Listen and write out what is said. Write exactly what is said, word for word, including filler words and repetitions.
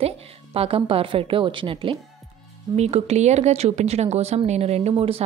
పాకం పర్ఫెక్ట్గా వచ్చినట్లే. మీకు క్లియర్గా చూపించడం కోసం నేను రెండు మూడు.